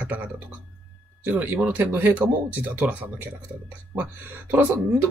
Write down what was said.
方々とか。実は今の天皇陛下も実は寅さんのキャラクターだったり。まあ、寅さん、で